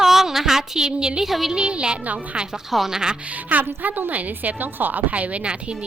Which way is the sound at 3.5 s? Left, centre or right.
Right.